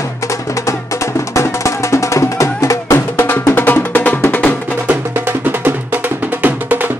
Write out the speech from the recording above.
(no speech)